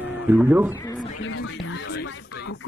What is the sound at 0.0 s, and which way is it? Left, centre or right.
Speech, centre.